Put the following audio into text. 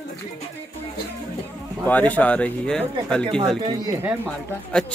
बारिश आ रही है हल्की हल्की। ये है माल्टा। अच्छा।